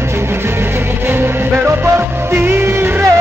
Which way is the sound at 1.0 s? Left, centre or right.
Right.